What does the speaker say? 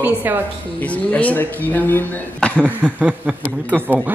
Pincel aqui. Essa daqui, menina. Muito bom.